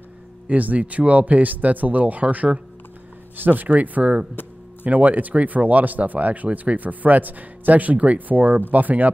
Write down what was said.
Is the 2L paste. That's a little harsher. Stuff's great for, you know what, it's great for a lot of stuff, actually. It's great for frets. It's actually great for buffing up.